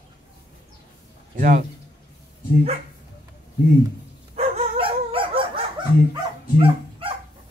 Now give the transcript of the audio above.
Ito. Cek. Cek. Cek. Cek.